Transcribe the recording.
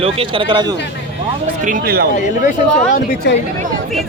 Lokesh Kanakaraju screen play ఎలా ఉంది? Elevations ఎలా అనిపించాయి?